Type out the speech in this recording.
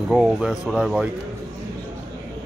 Gold, that's what I like.